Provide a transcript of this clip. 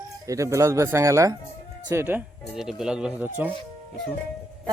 এটা ব্লাউজ বেচাং এলা আছে এটা, এই যে এটা ব্লাউজ বেচা যাচ্ছে কিছু।